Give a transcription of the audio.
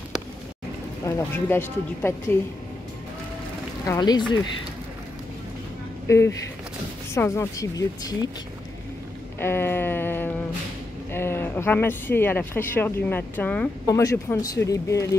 Alors, je voulais acheter du pâté. Alors, les œufs. Œufs sans antibiotiques. Ramassés à la fraîcheur du matin. Bon, moi, je vais prendre ceux les